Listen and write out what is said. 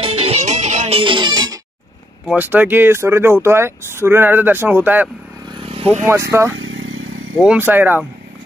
मस्त की सूर्योदय होतोय, सूर्यनारायणाचं दर्शन होत आहे, खूप मस्त. ओम साईराम.